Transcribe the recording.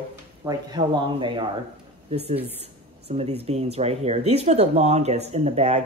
Like how long they are. This is some of these beans right here. These were the longest in the bag.